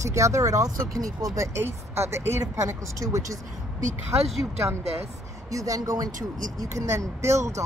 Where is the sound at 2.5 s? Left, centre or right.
Right.